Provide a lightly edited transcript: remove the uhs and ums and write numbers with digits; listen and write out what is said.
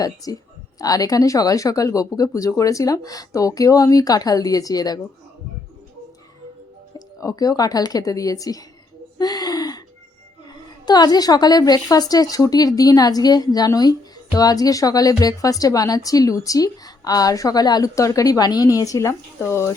খাচ্ছি। আর এখানে সকাল সকাল গপুকে পুজো করেছিলাম, তো ওকেও আমি কাঁঠাল দিয়েছি, এ দেখো ওকেও কাঁঠাল খেতে দিয়েছি। তো আজকে সকালের ব্রেকফাস্টে ছুটির দিন আজকে জানোই, তো আজকে সকালে ব্রেকফাস্টে বানাচ্ছি লুচি, আর সকালে আলুর তরকারি বানিয়ে নিয়েছিলাম। তো